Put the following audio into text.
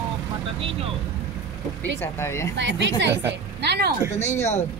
Mata niños. Pizza está bien. Vaya, pizza dice. Nano. Mata niños.